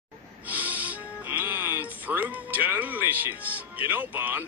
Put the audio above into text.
Mmm, fruit delicious. You know, Bon,